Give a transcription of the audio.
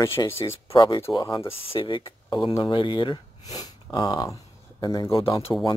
Gonna change this probably to a Honda Civic aluminum radiator, and then go down to one.